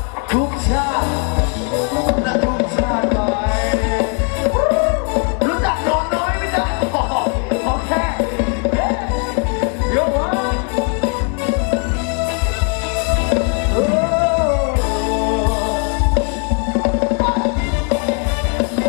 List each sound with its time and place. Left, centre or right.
0.3 s music: centre